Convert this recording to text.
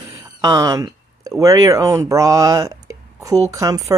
Wear your own bra, cool comfort.